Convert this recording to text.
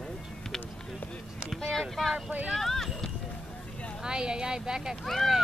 Clear it far, please. Ay, ay, ay, Becca, clear it.